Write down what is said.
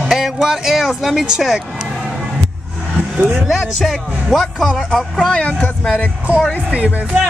And what else? Let me check. Let's check what color of Crayon Cosmetic Corey Stevens.